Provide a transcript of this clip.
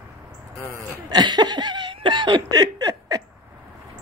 Don't do that.